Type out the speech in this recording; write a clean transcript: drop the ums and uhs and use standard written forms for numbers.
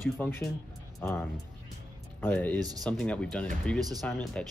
Function is something that we've done in a previous assignment that